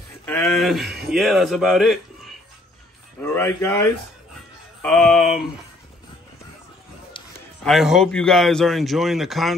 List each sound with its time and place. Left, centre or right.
0.2 s a man's voice: centre
7.2 s a sound: centre
7.6 s speech: centre